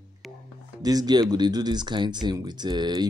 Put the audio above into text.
This girl go dey do this kind thing with.